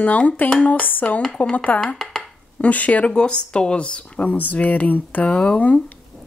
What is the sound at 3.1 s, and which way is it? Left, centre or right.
A woman's voice, centre.